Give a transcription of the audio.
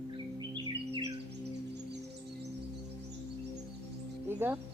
ಈಗ.